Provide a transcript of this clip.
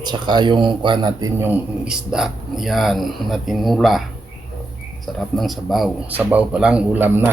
Saka yung kuha natin yung isda. Yan, na tinula. Sarap ng sabaw. Sabaw pa lang, ulam na.